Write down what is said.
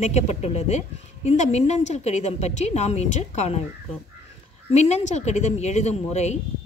இணைக்கப்பட்டுள்ளது. இந்த மின்னஞ்சல் கடிதம் பற்றி நாம் இன்று காண இருக்கிறோம். மின்னஞ்சல் கடிதம் எழுதும் முறை.